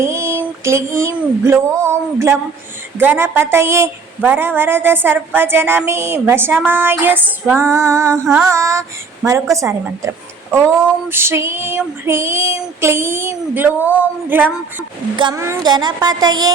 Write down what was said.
హ్రీం క్లీం గ్లోం గ్లం గణపతయే వరవరద సర్వజనమే వశమాయ స్వాహ. మరొకసారి మంత్రం. ఓం శ్రీం హ్రీం క్లీం గ్లోం గ్లం గం గణపతయే.